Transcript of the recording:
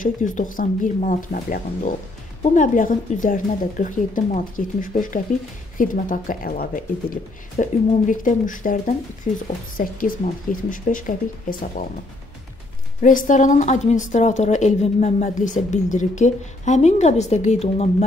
191 manat məbləğində olub. Bu məbləğin üzərinə də 47 manat 75 qəpik xidmət haqqı əlavə edilib və ümumilikdə müştəridən 238 manat 75 qəpik hesab alınıb. Restoranın administratoru Elvin Məmmədli isə bildirib ki, həmin qəbizdə qeyd olunan